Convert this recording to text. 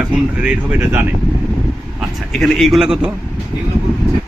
কোন রেট হবে এটা জানে। আচ্ছা, এখানে এইগুলা কত? এগুলো পড়বে।